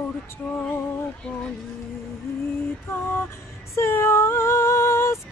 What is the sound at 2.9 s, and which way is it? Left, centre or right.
Music, left.